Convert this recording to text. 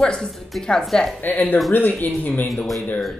Worse because the cat's dead. And they're really inhumane the way they're